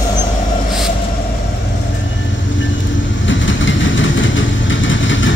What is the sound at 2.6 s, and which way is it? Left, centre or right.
Vehicle, left.